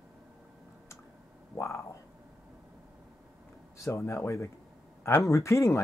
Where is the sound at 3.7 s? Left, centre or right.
Left.